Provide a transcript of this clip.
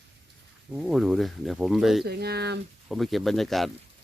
โอ้ดูดิเดี๋ยวผมไป สวยงาม ผมไปเก็บบรรยากาศ